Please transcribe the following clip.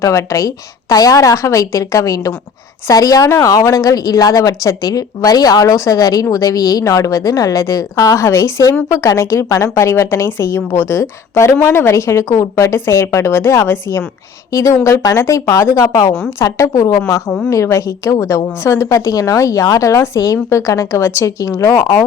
போன்றவற்றை தயாராக வைத்திருக்க வேண்டும். சரியான ஆவணங்கள் இல்லாத பட்சத்தில் வரி ஆலோசகரின் உதவியை நாடுவது நல்லது. ஆகவே சேமிப்பு கணக்கில் பணம் பரிவர்த்தனை செய்யும் போது வருமான வரிகளுக்கு உட்பட்டு செயல்படுவது அவசியம். இது உங்கள் பணத்தை பாதுகாப்பாகவும் சட்டப்பூர்வமாகவும் நிர்வகிக்க உதவும். ஸோ வந்து பார்த்தீங்கன்னா, யாரெல்லாம் சேமிப்பு கணக்கு வச்சுருக்கீங்களோ.